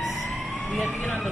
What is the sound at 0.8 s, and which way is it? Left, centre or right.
Speech, left.